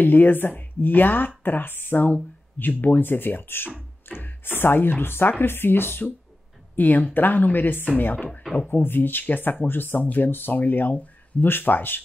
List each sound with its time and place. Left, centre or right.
0.0 s speech: left
6.8 s speech: left